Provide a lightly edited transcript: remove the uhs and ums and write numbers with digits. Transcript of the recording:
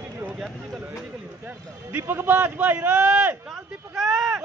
हो गया physical, physical हो गया। दीपक बाज भाई रे। चल दीपक।